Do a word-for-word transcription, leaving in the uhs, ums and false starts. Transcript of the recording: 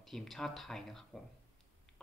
ทีมชาติไทยนะครับผม